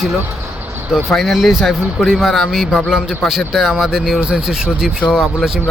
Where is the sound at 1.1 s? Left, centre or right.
Centre.